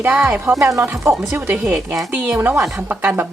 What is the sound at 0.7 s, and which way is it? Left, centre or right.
Speech, right.